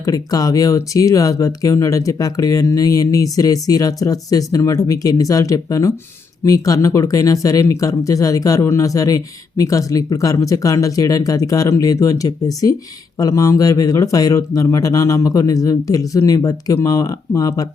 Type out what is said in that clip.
అక్కడికి కావ్య వచ్చి రాజు బతికే ఉన్నాడని చెప్పి అక్కడ ఇవన్నీ ఇసిరేసి రచ్చ రచ్చ చేస్తుంది అనమాట. మీకు ఎన్నిసార్లు చెప్పాను, మీ కన్న కొడుకైనా సరే, మీ కర్మ చేసే అధికారం ఉన్నా సరే, మీకు అసలు ఇప్పుడు కర్మ కాండాలు చేయడానికి అధికారం లేదు అని చెప్పేసి వాళ్ళ మామగారి మీద కూడా ఫైర్ అవుతుంది అనమాట. నా నమ్మకం నిజం తెలుసు, నేను బతికే మా భర్త.